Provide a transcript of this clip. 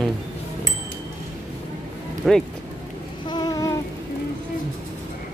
Rick.